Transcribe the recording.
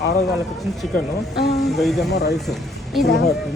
ఆ రోజు వాళ్ళకి వచ్చిన చికెన్, ఇంకా ఇదేమో రైస్. ఇదా?